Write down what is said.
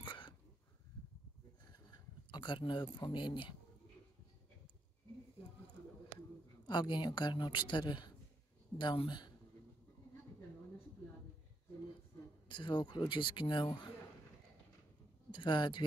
Ogarnęły płomienie. Ogień ogarnął 4 domy. Dwóch ludzi zginęło. Dwie.